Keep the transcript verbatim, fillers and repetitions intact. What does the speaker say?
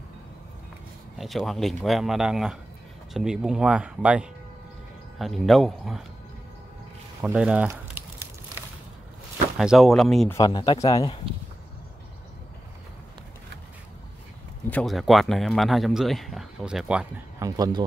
Đấy, chậu hạc đỉnh của em đang chuẩn bị bung hoa bay, hạc đỉnh đâu. Còn đây là hải dâu năm mươi nghìn phần này, tách ra nhé. Những chậu rẻ quạt này em bán hai trăm rưỡi, à, chậu rẻ quạt này, hàng tuần rồi.